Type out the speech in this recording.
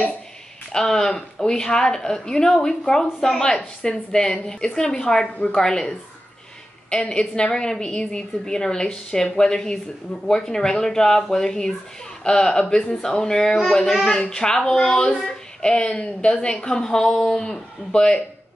We had, you know, we've grown so much since then. It's gonna be hard regardless. And it's never gonna be easy to be in a relationship, whether he's working a regular job, whether he's a business owner, whether he travels and doesn't come home, but